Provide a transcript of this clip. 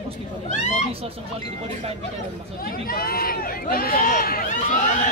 मदनी सरसँग चाहिँ अलिकति बढी टाइम बिताइरहनु भएको छ किपिङमा। त्यसले चाहिँ अब त्यसमा चाहिँ।